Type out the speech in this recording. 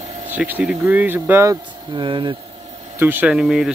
60 degrees about, and 2 centimeters.